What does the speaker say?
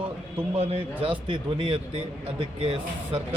ತುಂಬಾ ಜಾಸ್ತಿ ಧ್ವನಿ ಎತ್ತಿ ಅದಕ್ಕೆ ಸರ್ಕಾರ.